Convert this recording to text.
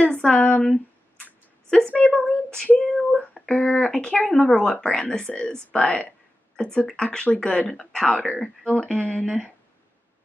Is this Maybelline too? Or I can't remember what brand this is, but it's actually good powder. Go in.